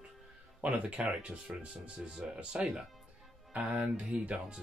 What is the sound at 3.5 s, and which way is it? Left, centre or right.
Music, right.